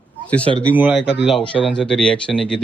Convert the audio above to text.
ते सर्दीमुळे आहे का तिचं औषधांचं ते रिॲक्शन आहे की?